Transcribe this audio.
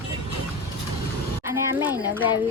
आणि आम्ही आहे ना.